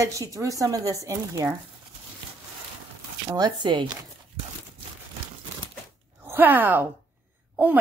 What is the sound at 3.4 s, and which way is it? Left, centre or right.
Speech, right.